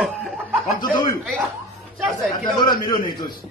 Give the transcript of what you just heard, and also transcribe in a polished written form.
Kwa mtoto huyu. Sasa Hata dola milioni haitoshi.